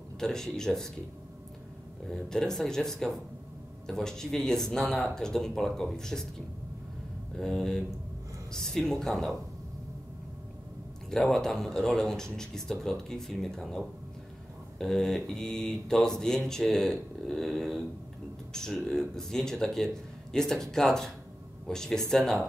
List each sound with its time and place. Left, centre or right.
0.2 s speech: centre
2.0 s speech: centre
7.3 s speech: centre
11.1 s speech: centre